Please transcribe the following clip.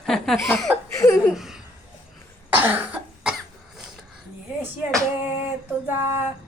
ये शेंडे तुझा.